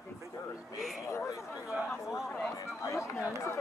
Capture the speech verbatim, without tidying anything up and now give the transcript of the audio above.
Please note.